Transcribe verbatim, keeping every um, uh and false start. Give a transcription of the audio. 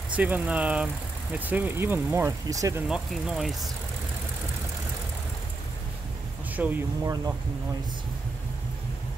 It's even, uh, it's even more. You see the knocking noise. I'll show you more knocking noise.